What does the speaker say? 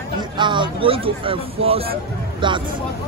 We are going to enforce that.